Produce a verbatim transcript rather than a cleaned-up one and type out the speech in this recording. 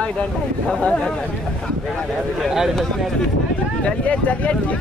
चलिए चलिए।